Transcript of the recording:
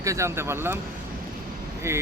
জানতে পারলাম।